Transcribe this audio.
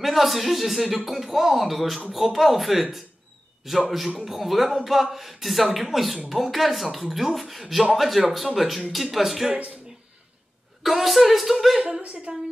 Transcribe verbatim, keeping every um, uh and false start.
Mais non, c'est juste, j'essaye de comprendre. Je comprends pas en fait. Genre, je comprends vraiment pas. Tes arguments, ils sont bancals, c'est un truc de ouf. Genre, en fait, j'ai l'impression, bah, tu me quittes parce que. Laisse tomber. Comment ça, laisse tomber? Bah, moi, c'est terminé.